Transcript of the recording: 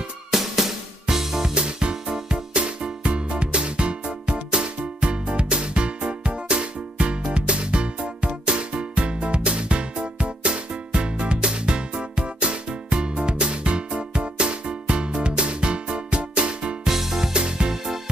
(no speech)